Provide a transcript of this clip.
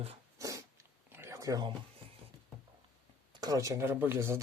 Як його. Коротше, не робив я.